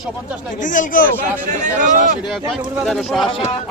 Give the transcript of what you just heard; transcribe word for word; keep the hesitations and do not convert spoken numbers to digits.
পঞ্চাশ টাকা, তেরোশো আশি, তেরোশো আশি।